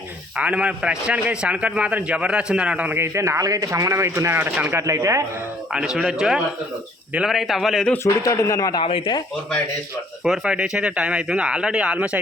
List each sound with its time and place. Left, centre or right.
0.3 s a man's voice: centre
2.9 s speech: right
5.7 s a man's voice: centre
8.0 s speech: left
8.7 s speech: left
10.2 s a man's voice: centre